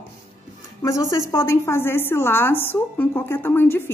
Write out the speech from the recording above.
Mas vocês podem fazer esse laço com qualquer tamanho de fita.